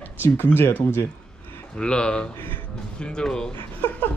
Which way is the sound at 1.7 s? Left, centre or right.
Left.